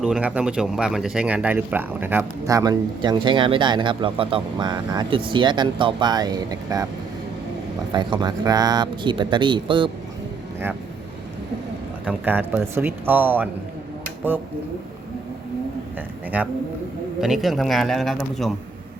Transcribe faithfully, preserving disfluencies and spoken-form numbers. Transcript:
ดูนะครับท่านผู้ชมว่ามันจะใช้งานได้หรือเปล่านะครับ ถ้ามันยังใช้งานไม่ได้นะครับ เราก็ต้องมาหาจุดเสียกันต่อไปนะครับ ปล่อยไฟเข้ามาครับคีบแบตเตอรี่ปุ๊บ นะครับ ทำการเปิดสวิตช์ on ปุ๊บ นะครับ ตอนนี้เครื่องทำงานแล้วนะครับท่านผู้ชม